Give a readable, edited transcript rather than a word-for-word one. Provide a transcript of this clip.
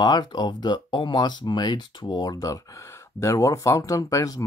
Part of the OMAS made to order. There were fountain pens.